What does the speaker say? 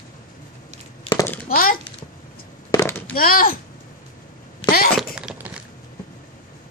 What the heck?